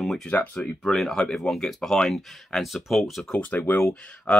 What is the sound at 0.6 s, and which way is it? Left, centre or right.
Speech, centre.